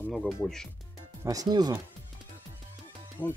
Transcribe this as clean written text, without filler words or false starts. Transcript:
Намного больше. А снизу он